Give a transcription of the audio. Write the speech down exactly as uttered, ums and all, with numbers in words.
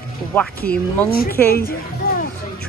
Wacky monkey.